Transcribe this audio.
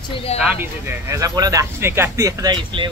कहाँ बिजी थे? ऐसा बोला दांत निकाल दिया था इसलिए।